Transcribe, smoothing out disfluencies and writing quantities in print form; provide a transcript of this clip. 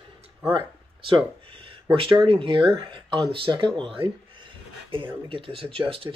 All right, so we're starting here on the second line, and let me get this adjusted.